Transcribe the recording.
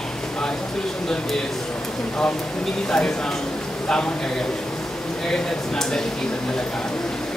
Isang solution doon is pumili tayo ng tamang area heads. Yung area heads na dedicated talaga.